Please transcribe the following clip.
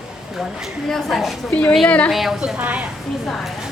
พี่ยุ้ยด้วยนะ สุดท้ายอ่ะ มีสายนะ